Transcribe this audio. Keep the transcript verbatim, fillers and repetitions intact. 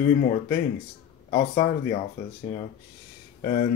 Doing more things outside of the office, you know. And.